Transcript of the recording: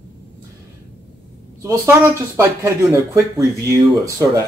So we'll start out just by kind of doing a quick review of sort of